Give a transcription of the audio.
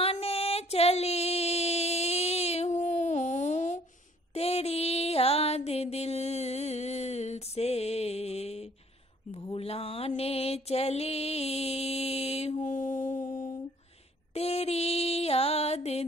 चली हूँ, तेरी याद दिल से भुलाने चली हूँ, तेरी याद।